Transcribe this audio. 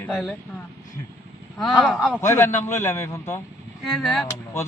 তাইলে হ্যাঁ। কয়বার নাম লইলাম এখন তো? এই যে।